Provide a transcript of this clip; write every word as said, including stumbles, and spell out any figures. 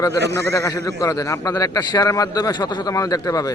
করে দেন, অন্যকে দেখার সুযোগ করে দেন। আপনাদের একটা শেয়ারের মাধ্যমে শত শত মানুষ দেখতে পাবে।